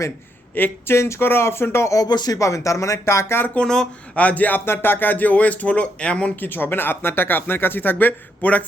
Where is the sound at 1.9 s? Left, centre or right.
Left.